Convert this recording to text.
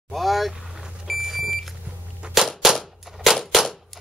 Bye.